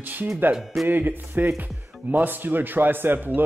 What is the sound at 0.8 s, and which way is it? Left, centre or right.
Speech, right.